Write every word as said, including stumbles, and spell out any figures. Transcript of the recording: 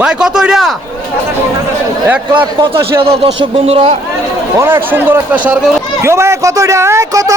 ভাই কত এটা? এক লাখ পঁচাশি হাজার। দর্শক বন্ধুরা, অনেক সুন্দর একটা সার গরু। কেউ ভাই কত এটা? কত?